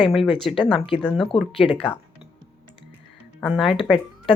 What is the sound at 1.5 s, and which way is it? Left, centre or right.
Speech, left.